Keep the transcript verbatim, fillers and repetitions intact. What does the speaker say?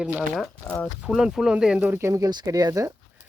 இருந்தாங்க. Full and full வந்து எந்த ஒரு கெமிக்கல்ஸ் கிடையாது.